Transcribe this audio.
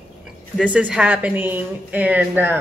This is happening, and